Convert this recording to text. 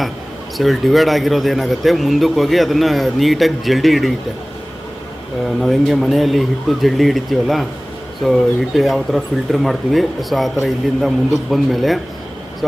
So ಇಲ್ಲಿ divide ಆಗಿರೋದು ಏನಾಗುತ್ತೆ, ಮುಂದಕ್ಕೆ ಹೋಗಿ ಅದನ್ನು ನೀಟಾಗಿ ಜಲ್ಡಿ ಹಿಡಿಯುತ್ತೆ. ನಾವು ಹೆಂಗೆ ಮನೆಯಲ್ಲಿ ಹಿಟ್ಟು ಜಲ್ಡಿ ಹಿಡಿತೀವಲ್ಲ, ಸೊ ಹಿಟ್ಟು ಯಾವ ಥರ ಫಿಲ್ಟ್ರ್ ಮಾಡ್ತೀವಿ, ಸೊ ಆ ಥರ ಇಲ್ಲಿಂದ ಮುಂದಕ್ಕೆ ಬಂದಮೇಲೆ. ಸೊ.